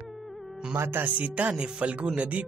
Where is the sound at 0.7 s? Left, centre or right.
Right.